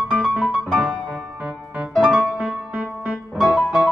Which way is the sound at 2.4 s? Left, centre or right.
Centre.